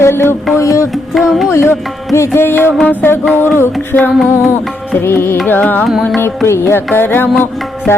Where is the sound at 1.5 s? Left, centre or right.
Left.